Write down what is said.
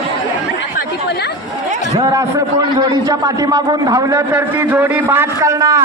जर असं कोण जोडीच्या पाठीमागून धावलं तर ती जोडी बाद करणार.